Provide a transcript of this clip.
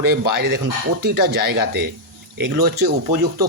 বাইরে দেখুন প্রতিটা জায়গাতে এগুলো হচ্ছে উপযুক্ত।